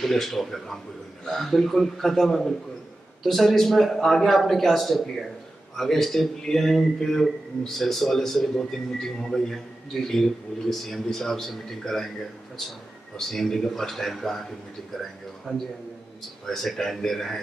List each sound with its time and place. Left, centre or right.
0.0 s a man's voice: centre
13.3 s a man's voice: centre
15.5 s a man's voice: centre